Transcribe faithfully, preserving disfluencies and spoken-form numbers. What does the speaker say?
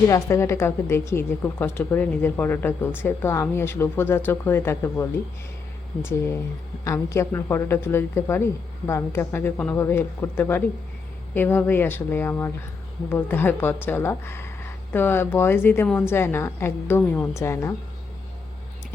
রাস্তাঘাটে কাউকে দেখি যে খুব কষ্ট করে নিজের ফটোটা তুলছে, তো আমি আসলে উপযাচক হয়ে তাকে বলি যে আমি কি আপনার ফটোটা তুলে দিতে পারি বা আমি কি আপনাকে কোনোভাবে হেল্প করতে পারি। এভাবেই আসলে আমার বলতে হয় পথ চলা। তো ভয়েস দিতে মন চায় না, একদমই মন চায় না।